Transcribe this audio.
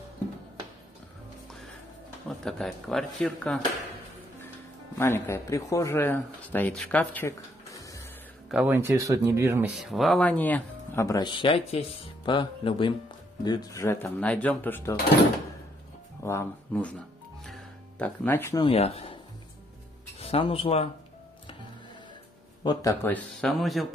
Вот такая квартирка. Маленькая прихожая, стоит шкафчик. Кого интересует недвижимость в Алании, обращайтесь по любым бюджетам. Найдем то, что вам нужно. Так, начну я с санузла. Вот такой санузел.